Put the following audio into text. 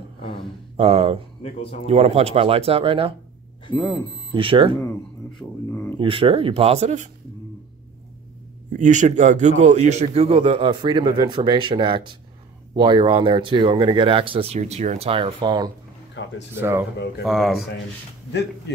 Nichols, you want to punch my lights out right now? No. You sure? No, absolutely not. You sure? You positive? Mm-hmm. You should Google. You should Google the Freedom of Information Act while you're on there too. I'm going to get access to your entire phone. Cop is so provoke everybody's same.